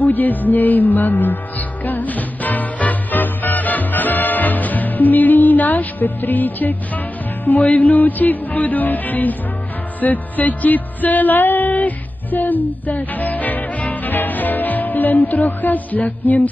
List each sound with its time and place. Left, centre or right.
0.0 s music: left